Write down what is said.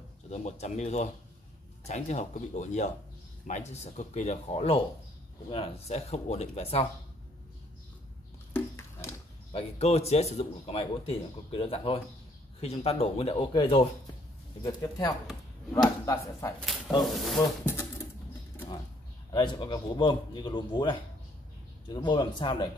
Cho tới 100 ml thôi, tránh trường hợp cứ bị đổ nhiều, máy sẽ cực kỳ là khó lổ, cũng là sẽ không ổn định về sau. Đấy. Và cái cơ chế sử dụng của cái máy uốn thì cực kỳ đơn giản thôi. Khi chúng ta đổ nguyên liệu ok rồi thì việc tiếp theo là chúng ta sẽ phải bơm cái vú bơm. Ở đây sẽ có cái vú bơm như cái lúm vú này, chúng ta bơm làm sao để